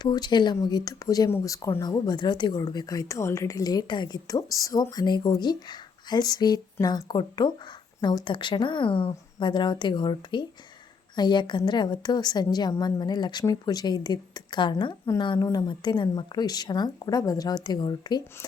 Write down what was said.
ಪೂಜೆ ಎಲ್ಲ ಮುಗೀತು. ಪೂಜೆ ಮುಗಿಸ್ಕೊಂಡು ನಾವು ಭದ್ರಾವತಿಗೆ ಹೊರಡಬೇಕಾಯ್ತು. ಆಲ್ರೆಡಿ ಲೇಟ್ ಆಗಿತ್ತು. ಸೊ ಮನೆಗೆ ಹೋಗಿ ಅಲ್ಲಿ ಸ್ವೀಟನ್ನ ಕೊಟ್ಟು ನಾವು ತಕ್ಷಣ ಭದ್ರಾವತಿಗೆ ಹೊರಟ್ವಿ. ಯಾಕಂದರೆ ಅವತ್ತು ಸಂಜೆ ಅಮ್ಮನ ಮನೆ ಲಕ್ಷ್ಮೀ ಪೂಜೆ ಇದ್ದಿದ್ದ ಕಾರಣ ನಾನು, ನಮ್ಮ ಅತ್ತೆ, ನನ್ನ ಮಕ್ಕಳು ಇಷ್ಟು ಜನ ಕೂಡ ಭದ್ರಾವತಿಗೆ ಹೊರಟ್ವಿ.